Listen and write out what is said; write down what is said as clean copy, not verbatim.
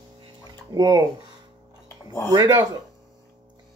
Whoa. Wow. Right out.